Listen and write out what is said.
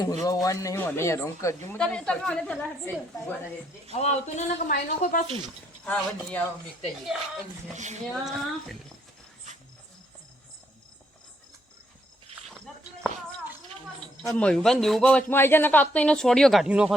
રોવાનું નહીં, મને હેરાન કરજો મને. તમે મને પેલા. હવે આવતું ને કે માઈ નાખો પાછું. હા, હવે નહીં આવે, મેકતા જઈએ. મયુભાઈ દેવુભા વચમાં આવી જાય ને, કાં તો એને છોડીઓ કાઢી નાખો.